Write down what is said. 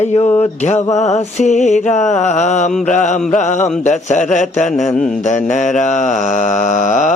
అయోధ్యవాసి Ram Ram Ram Dasharatha Nandana.